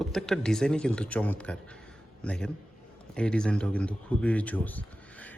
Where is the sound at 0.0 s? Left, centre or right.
Centre.